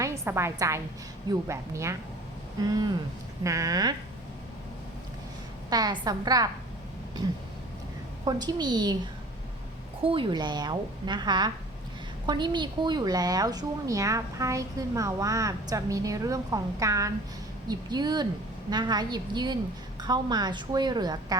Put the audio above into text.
ไม่สบายใจอยู่แบบเนี้ยนะ แต่สำหรับ คนที่มี คู่อยู่แล้วนะคะ คนที่มีคู่อยู่แล้วช่วงนี้ไพ่ขึ้นมาว่าจะมีในเรื่องของการหยิบยื่นนะคะ หยิบยื่นเข้ามาช่วยเหลือกัน